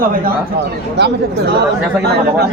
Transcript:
বেচা কিনা কত ভাই?